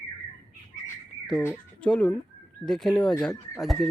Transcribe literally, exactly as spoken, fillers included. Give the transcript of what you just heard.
তো চলুন দেখে নেওয়া যাক আজকের।